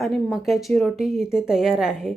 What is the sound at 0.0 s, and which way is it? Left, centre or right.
Speech, centre.